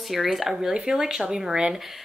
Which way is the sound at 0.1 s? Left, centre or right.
Centre.